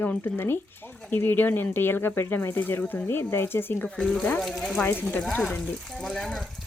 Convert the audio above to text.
ఉంటుందని ఈ వీడియో నేను రియల్గా పెట్టడం అయితే జరుగుతుంది. దయచేసి ఇంకా ఫుల్గా వాయిస్ ఉంటుంది చూడండి.